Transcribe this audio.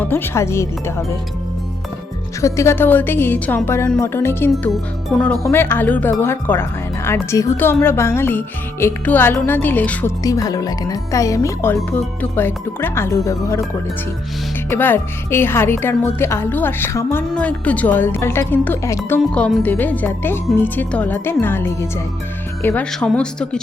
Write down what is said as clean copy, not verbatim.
মতন সাজিয়ে দিতে হবে। সত্যি কথা বলতে কি, চম্পারন মটনে কিন্তু কোনো রকমের আলুর ব্যবহার করা হয় না। আর যেহেতু আমরা বাঙালি, একটু আলু না দিলে সত্যিই ভালো লাগে না, তাই আমি অল্প একটু কয়েক টুকরা আলুর ব্যবহারও করেছি। এবার এই হাঁড়িটার মধ্যে আলু আর সামান্য একটু জলটা কিন্তু একদম কম দেবে, যাতে নিচে তলাতে না লেগে যায়। এবার সমস্ত কিছু।